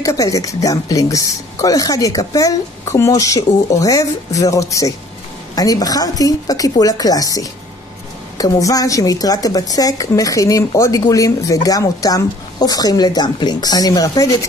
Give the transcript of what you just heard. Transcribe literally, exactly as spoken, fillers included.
מקפלת את ה dumplings. כל אחד יקפל כמו שהוא אוהב ורוצה. אני בחרתי בקיפול הקלאסי. כמובן שמיתרת הבצק מכינים עוד עיגולים וגם אותם הופכים ל dumplings. אני מרפדת.